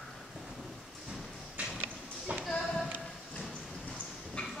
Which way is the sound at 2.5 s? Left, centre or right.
Centre.